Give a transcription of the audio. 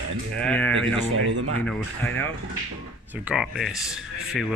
Yeah, we know. Follow the map. We know. I know. So we've got this fuel.